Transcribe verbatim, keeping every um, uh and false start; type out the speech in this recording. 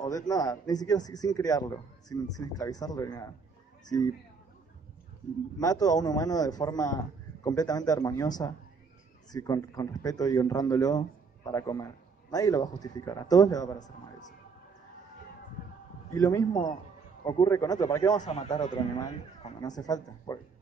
O de, nada, ni siquiera sin, sin criarlo, sin, sin esclavizarlo ni nada. Si mato a un humano de forma completamente armoniosa, si con, con respeto y honrándolo para comer, nadie lo va a justificar, a todos les va a parecer mal eso. Y lo mismo ocurre con otro. ¿Para qué vamos a matar a otro animal cuando no hace falta? Porque